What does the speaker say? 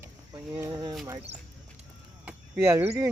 પણ પેલું.